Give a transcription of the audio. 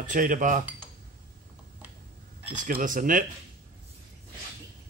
Cheetah bar. Just give this a nip.